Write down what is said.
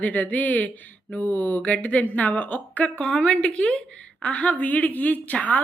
అది నువ్వు గడ్డి తింటున్నావా, ఒక్క కామెంట్కి ఆహా వీడికి చాలా.